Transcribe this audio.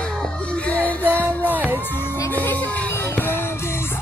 You gave that right to me.